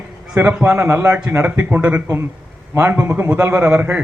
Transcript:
சிறப்பான நல்லாட்சி நடத்தி கொண்டிருக்கும் மாண்புமிகு முதல்வர் அவர்கள்.